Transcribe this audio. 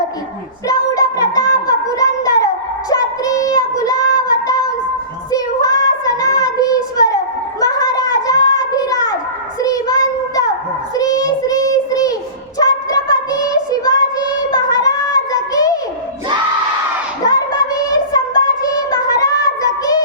प्रौढ प्रताप पुरंदर क्षत्रिय कुलावतंस सिंहासनाधीश्वर महाराजाधिराज श्रीमंत श्री श्री श्री छत्रपती शिवाजी महाराज की, धर्मवीर संभाजी महाराज की.